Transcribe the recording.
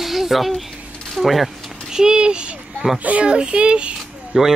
Get off. Come here. Shush. Come on. Shush. You want